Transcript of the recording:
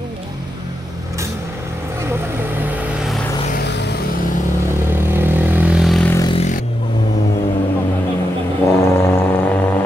这个有，这个有。